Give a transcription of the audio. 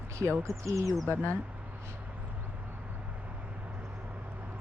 เขียวขจีอยู่แบบนั้น